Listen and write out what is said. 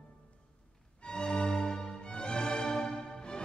(no speech)